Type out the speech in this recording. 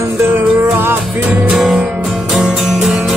Of you.